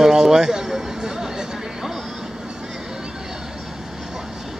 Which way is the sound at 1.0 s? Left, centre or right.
Centre.